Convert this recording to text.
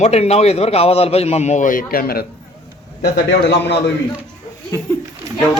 मोठे नाव घेतो बरं का, आवाज आला पाहिजे मग मोबाईल कॅमेऱ्यात, त्यासाठी एवढं लांबून आलो मी.